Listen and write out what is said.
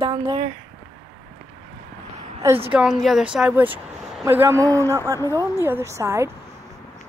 Down there. As to go on the other side, which my grandma will not let me go on the other side.